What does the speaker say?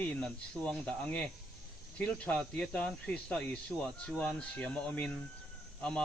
Miin an chhuang dah ang e. Thil tha ti atan Krista Isua chuan siam a awmin ama.